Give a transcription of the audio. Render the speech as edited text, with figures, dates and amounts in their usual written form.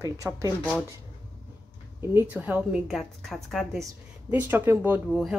Chopping board. You need to help me cut this. This chopping board will help.